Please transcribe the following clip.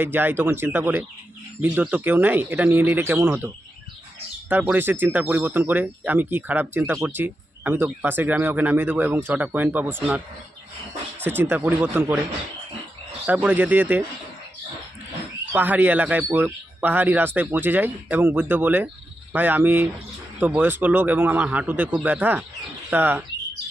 যায় তখন চিন্তা করে, বৃদ্ধ তো কেউ নেই, এটা নিয়ে নিলে কেমন হতো। তারপরে সে চিন্তার পরিবর্তন করে, আমি কি খারাপ চিন্তা করছি, আমি তো পাশের গ্রামে ওকে নামিয়ে দেবো এবং 6টা কয়েন পাবো সোনার। সে চিন্তার পরিবর্তন করে। তারপরে যেতে যেতে পাহাড়ি এলাকায়, পাহাড়ি রাস্তায় পৌঁছে যায় এবং বৃদ্ধ বলে, ভাই আমি তো বয়স্ক লোক এবং আমার হাঁটুতে খুব ব্যথা, তা।